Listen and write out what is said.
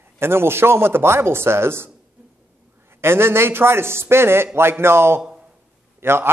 And then we'll show them what the Bible says. And then they try to spin it like, no, you know,